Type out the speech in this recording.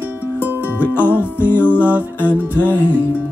We all feel love and pain.